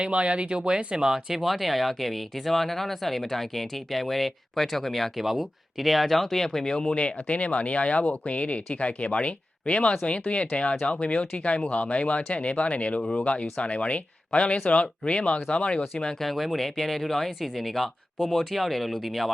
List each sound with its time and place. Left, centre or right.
0.0 s speech: right
0.9 s speech: centre
1.4 s speech: centre
5.1 s speech: centre
6.4 s speech: centre
6.9 s speech: left
16.2 s speech: centre